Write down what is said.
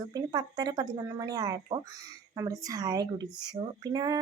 പിന്നെ 10:30 11 മണി ആയപ്പോൾ നമ്മുടെ ചായ കുടിച്ചു. പിന്നെ.